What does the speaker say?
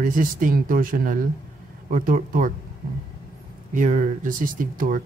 Resisting torsional or torque, your resistive torque.